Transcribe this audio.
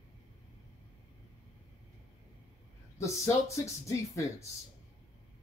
The Celtics defense.